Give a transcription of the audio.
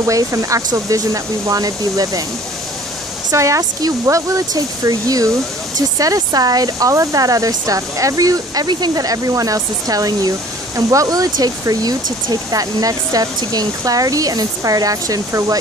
Away from the actual vision that we want to be living. So I ask you, what will it take for you to set aside all of that other stuff, everything that everyone else is telling you, and what will it take for you to take that next step to gain clarity and inspired action for what